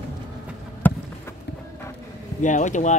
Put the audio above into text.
Ghê quá Trung ơi.